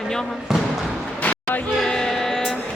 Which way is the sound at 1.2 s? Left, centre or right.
Left.